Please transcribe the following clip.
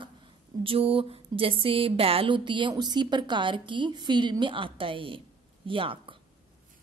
जो जैसे बैल होती है उसी प्रकार की फील्ड में आता है ये याक।